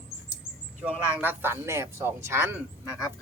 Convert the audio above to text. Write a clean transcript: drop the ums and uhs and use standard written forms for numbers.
ช่วงล่างดัตสันแหนบ 2 ชั้นนะครับ